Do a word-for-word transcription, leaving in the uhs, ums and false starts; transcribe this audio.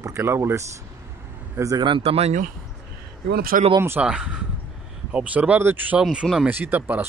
Porque el árbol es, es de gran tamaño. Y bueno, pues ahí lo vamos a, a observar. De hecho, usábamos una mesita para